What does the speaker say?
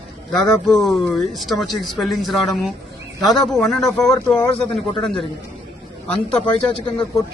దాదాపు ఇష్టం వచ్చి స్పెల్లింగ్స్ రావడము, దాదాపు 1.5 hour 2 hours అతన్ని కొట్టడం జరిగింది. అంత పైశాచికంగా కొట్టి.